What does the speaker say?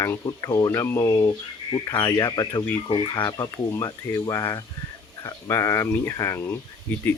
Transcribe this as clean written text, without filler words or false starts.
Buddho namo buddhāya. Paṭhavī คงคา พระภูมิ devā khamāmihaṃ. Iti